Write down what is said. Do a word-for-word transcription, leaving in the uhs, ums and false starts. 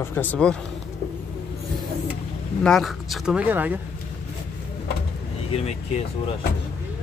Ravkasi bor. Narx chiqdimikan aka? Yigirma ikkiga so'rashdi.